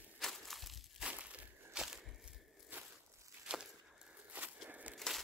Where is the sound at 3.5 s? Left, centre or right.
Right.